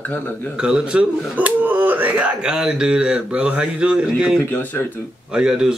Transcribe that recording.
Color, yeah. Color too? Ooh, nigga, I gotta do that, bro. How you do it again? You can pick your shirt too. All you gotta do is